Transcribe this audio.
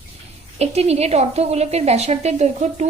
একটি নিরেট অর্ধগোলকের ব্যাসার্ধের দৈর্ঘ্য 2।